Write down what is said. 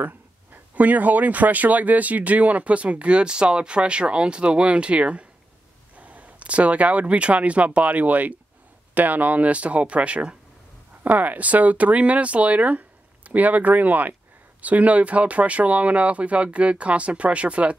When you're holding pressure like this, you do want to put some good solid pressure onto the wound here. So like I would be trying to use my body weight down on this to hold pressure. Alright, so 3 minutes later, we have a green light. So we know we've held pressure long enough, we've held good constant pressure for that.